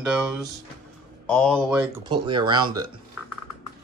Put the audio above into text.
Windows all the way completely around it.